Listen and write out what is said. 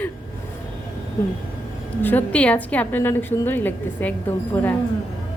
সত্যি আজকে আপনার অনেক সুন্দরই লাগতেছে একদম পুরা।